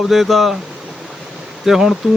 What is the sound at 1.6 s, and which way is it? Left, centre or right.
Speech, centre.